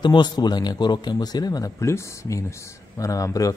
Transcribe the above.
Мост qilib ulangan, ko'rayotgan bo'lsanglar, mana plyus, minus. Mana bir.